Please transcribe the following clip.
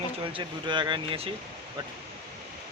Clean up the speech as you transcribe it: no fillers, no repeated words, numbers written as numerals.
চলছে, দুটো জায়গায় নিয়েছি, বাট।